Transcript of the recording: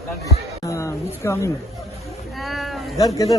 Which coming? घर किधर?